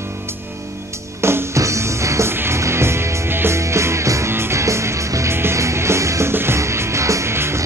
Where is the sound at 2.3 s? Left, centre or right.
Right.